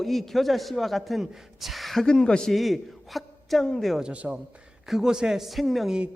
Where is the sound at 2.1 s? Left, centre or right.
Centre.